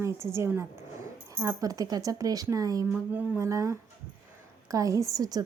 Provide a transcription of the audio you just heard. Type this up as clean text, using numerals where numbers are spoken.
जेवणात? हा प्रत्येकाचा प्रश्न आहे. मग मला काहीच सुचत.